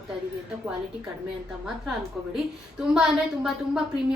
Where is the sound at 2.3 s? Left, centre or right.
Centre.